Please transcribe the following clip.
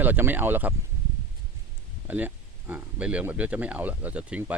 เราจะไม่เอาแล้วครับ อันเนี้ยใบเหลืองแบบนี้จะไม่เอาแล้วเราจะทิ้งไป